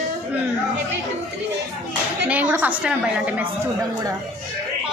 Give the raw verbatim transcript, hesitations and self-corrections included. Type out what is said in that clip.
నేను కూడా first time అబ్బాయి అంటే మెస్ చూడడం కూడా.